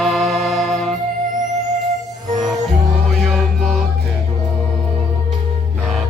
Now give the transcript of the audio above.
다 표현 못해도 나.